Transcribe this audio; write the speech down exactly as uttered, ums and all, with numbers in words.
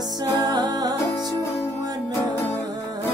सक्छु मर्न।